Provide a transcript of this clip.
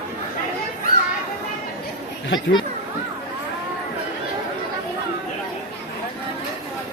చూడు.